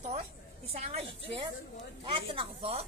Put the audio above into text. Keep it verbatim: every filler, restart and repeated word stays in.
طوح يسعى جديد هات نغض.